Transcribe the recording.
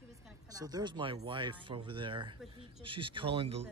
So there's my wife over there. She's calling the